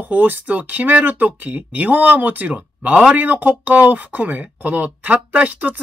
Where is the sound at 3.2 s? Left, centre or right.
Right.